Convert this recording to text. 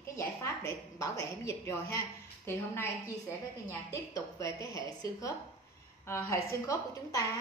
Cái giải pháp để bảo vệ hệ miễn dịch rồi ha. Thì hôm nay em chia sẻ với cả nhà tiếp tục về cái hệ xương khớp. Hệ xương khớp của chúng ta.